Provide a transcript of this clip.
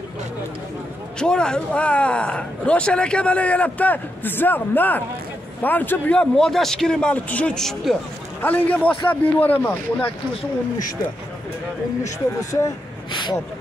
Cho'ra, Ravshan aka mana yana bitta Jizzax nar. Manimcha bu ham moda shekilli, mana tuza tushibdi. Halinga moslab berib yuboraman. 12 bo'lsa 13 ta. 13 ta bo'lsa, hop.